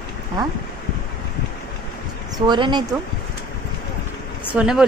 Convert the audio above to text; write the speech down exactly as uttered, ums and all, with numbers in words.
हाँ, सो रहे नहीं तुम? सोने बोले।